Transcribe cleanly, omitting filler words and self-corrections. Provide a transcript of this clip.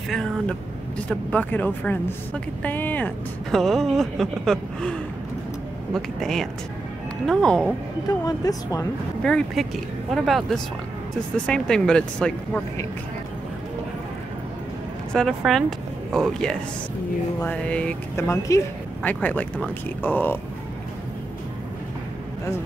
Found just a bucket of friends. Look at that. Oh, look at that. No, I don't want this one. I'm very picky. What about this one? It's the same thing, but it's like more pink. Is that a friend? Oh, yes. You like the monkey? I quite like the monkey. Oh. That's